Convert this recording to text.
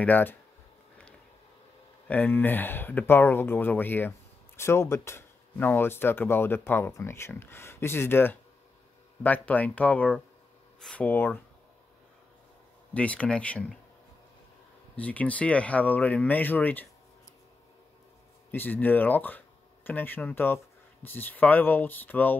Like that, and the power goes over here. So, but now let's talk about the power connection. This is the backplane power for this connection. As you can see, I have already measured it. This is the lock connection on top. This is 5 volts, 12.